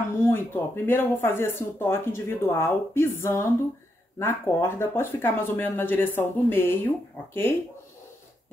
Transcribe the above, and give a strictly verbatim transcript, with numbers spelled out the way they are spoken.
Muito, ó. Primeiro eu vou fazer assim o toque individual, pisando na corda. Pode ficar mais ou menos na direção do meio, ok?